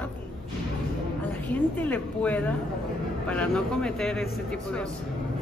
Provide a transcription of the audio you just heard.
A la gente le pueda, para no cometer ese tipo de...